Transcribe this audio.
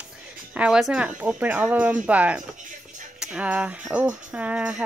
I was gonna open all of them, but oh, I